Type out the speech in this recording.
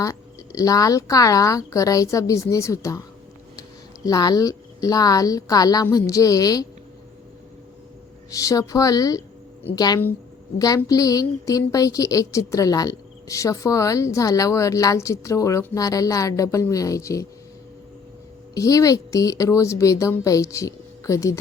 लाल काळा करायचा बिझनेस होता. लाल लाल काला म्हणजे शफल गॅम्बलिंग. तीनपैकी एक चित्र लाल. शफल झाल्यावर लाल चित्र ओळखणाऱ्याला डबल मिळायचे. ही व्यक्ती रोज बेदम प्यायची. कधी.